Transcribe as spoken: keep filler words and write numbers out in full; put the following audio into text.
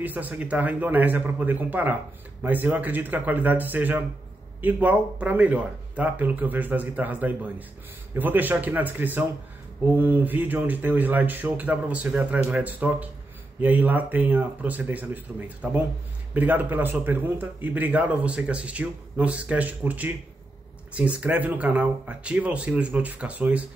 Visto essa guitarra Indonésia para poder comparar, mas eu acredito que a qualidade seja igual para melhor, tá? Pelo que eu vejo das guitarras da Ibanez. Eu vou deixar aqui na descrição um vídeo onde tem o slideshow que dá para você ver atrás do headstock, e aí lá tem a procedência do instrumento, tá bom? Obrigado pela sua pergunta e obrigado a você que assistiu. Não se esquece de curtir, se inscreve no canal, ativa o sino de notificações.